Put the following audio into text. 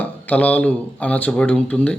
తలాలు అణచబడి ఉంటుంది.